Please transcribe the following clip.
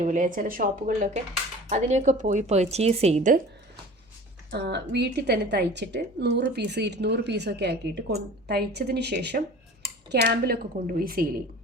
ചില ഷോപ്പുകളിലൊക്കെ അതിനെയൊക്കെ പോയി പർച്ചേസ് ചെയ്ത് വീട്ടിൽ തന്നെ തയ്ച്ചിട്ട് 100 പീസ് 200 പീസൊക്കെ ആക്കിയിട്ട് തയ്ച്ചതിന് ശേഷം ക്യാമ്പിലൊക്കെ കൊണ്ടുപോയി സെയിൽ ചെയ്യും.